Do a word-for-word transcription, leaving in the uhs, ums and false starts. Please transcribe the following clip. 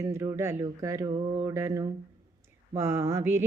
చంద్రుడలుకరోడను వావిరి.